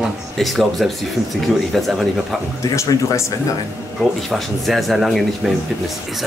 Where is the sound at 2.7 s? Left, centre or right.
Left.